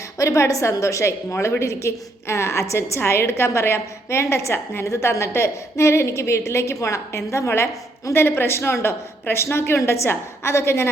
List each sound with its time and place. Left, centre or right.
0.2 s a woman's voice: left
3.0 s a woman's voice: left
6.7 s a woman's voice: left